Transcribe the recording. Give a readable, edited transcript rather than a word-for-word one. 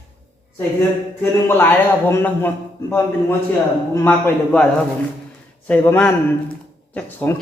ใส่เทือนึงมาหลายแล้วครับผมนะหัวเพราะมันเป็นหัวเชื้อผมมักไว้เรียบร้อยแล้วครับผม ใส่ประมาณ จัก2